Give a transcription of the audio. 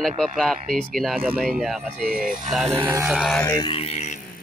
Nagpa-practice, ginagamay niya kasi plano niya sumali.